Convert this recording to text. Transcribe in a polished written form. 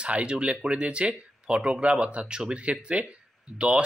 Size উল্লেখ করে দিয়েছে। ফটোগ্রাফ অর্থাৎ ছবির ক্ষেত্রে 10।